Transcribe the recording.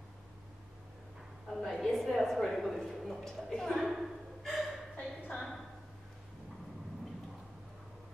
I don't know, yesterday I was ready for this, but not today. Alright. Take your time.